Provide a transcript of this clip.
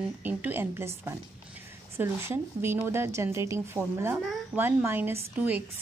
Into n plus 1. Solution. We know the generating formula 1 minus 2x.